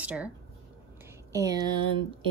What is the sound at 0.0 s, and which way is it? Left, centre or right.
Speech, centre.